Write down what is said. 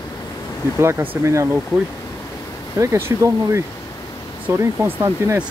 Îi plac asemenea locuri. Cred că și domnului Sorin Constantinescu.